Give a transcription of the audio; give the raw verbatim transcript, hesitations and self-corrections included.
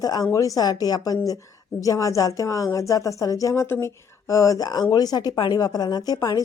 तर आंघोळीसाठी आपण जेव्हा जाल तेव्हा जात असताना जेव्हा तुम्ही आंघोळीसाठी पाणी वापराल ना, ते पाणी.